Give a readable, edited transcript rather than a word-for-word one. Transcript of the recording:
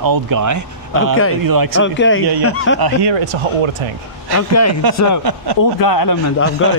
Old guy. Okay. You like, Yeah. Here it's a hot water tank. Okay, so old guy element, I've got it.